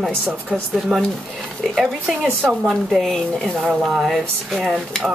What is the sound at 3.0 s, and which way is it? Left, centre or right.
Speech, centre.